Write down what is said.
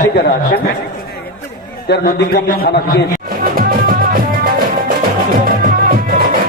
যারা আছেন, যারা নন্দীগ্রাম থানা থেকে।